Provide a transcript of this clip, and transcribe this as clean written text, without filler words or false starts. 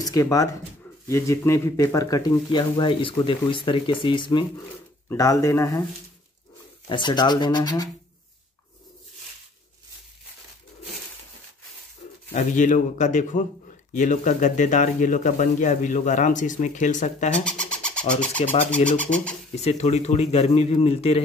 इसके बाद ये जितने भी पेपर कटिंग किया हुआ है इसको देखो इस तरीके से इसमें डाल देना है, ऐसे डाल देना है। अब ये लोगों का देखो, ये लोग का गद्देदार ये लोग का बन गया। अब ये लोग आराम से इसमें खेल सकता है। और उसके बाद ये लोग को इसे थोड़ी थोड़ी गर्मी भी मिलते रहे।